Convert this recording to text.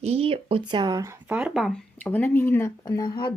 І оця фарба, вона мені нагадує.